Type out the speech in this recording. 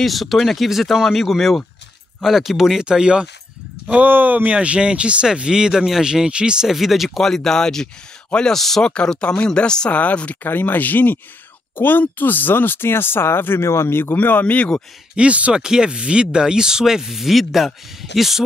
Isso, tô indo aqui visitar um amigo meu. Olha que bonito aí, ó. Ô, minha gente, isso é vida, minha gente. Isso é vida de qualidade. Olha só, cara, o tamanho dessa árvore, cara. Imagine quantos anos tem essa árvore, meu amigo. Meu amigo, isso aqui é vida, isso é vida. Isso.